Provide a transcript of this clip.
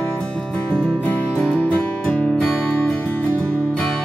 (no speech)